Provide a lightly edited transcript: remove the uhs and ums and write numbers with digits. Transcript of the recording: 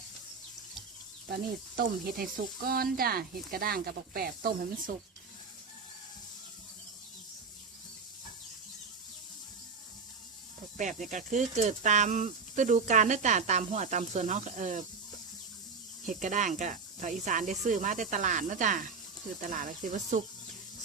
ตอนนี้ต้มเห็ดให้สุกก่อนจ้าเห็ดกระด้างกับบักแปบต้มให้มันสุก บักแปบเนี่ยก็คือเกิดตามฤดูกาลนะจ้าตามหัวตามสวนเขา เห็ดกระด้างก็แถวอีสานได้ซื้อมาแต่ตลาดนะจ้าซื้อตลาดแล้วสิว่าสุก